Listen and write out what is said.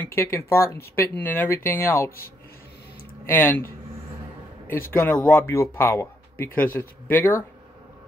Kicking, farting, spitting, and everything else. And it's going to rob you of power because it's bigger.